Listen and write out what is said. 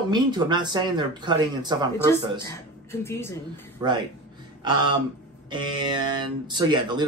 Mean to. I'm not saying they're cutting and stuff on It's purpose. Just confusing. Right. And so, yeah, the